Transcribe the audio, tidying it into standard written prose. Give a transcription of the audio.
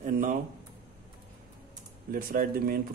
And now let's write the main.